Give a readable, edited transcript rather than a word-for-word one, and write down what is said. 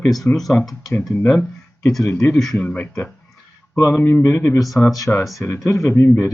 Pessinus antik kentinden getirildiği düşünülmekte. Buranın minberi de bir sanat şaheseridir ve minberi